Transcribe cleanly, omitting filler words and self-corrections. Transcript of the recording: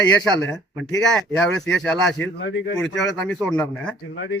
यश आलं, पण ठीक आहे, यावेळेस यश आलं असेल, पुढच्या वेळेस आम्ही सोडणार नाही, हा?